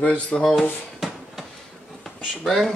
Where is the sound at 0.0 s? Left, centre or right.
Centre.